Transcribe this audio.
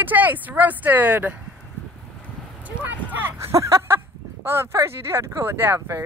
Taste roasted. Too hot to touch. Well, of course you do have to cool it down first.